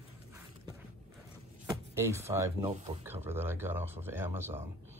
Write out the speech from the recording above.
A5 notebook cover that I got off of Amazon.